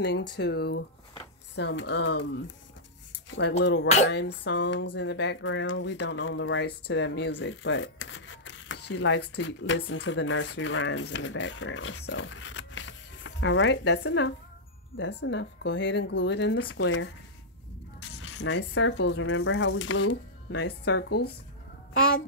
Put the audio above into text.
Listening to some like little rhyme songs in the background. We don't own the rights to that music, but she likes to listen to the nursery rhymes in the background. So, all right, that's enough. That's enough. Go ahead and glue it in the square. Nice circles. Remember how we glue? Nice circles. And.